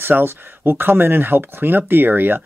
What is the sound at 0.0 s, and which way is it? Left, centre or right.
Speech, right.